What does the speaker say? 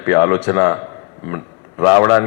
ఆలోచన రావడానికి.